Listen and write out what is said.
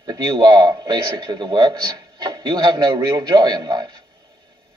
That you are basically the works, you have no real joy in life.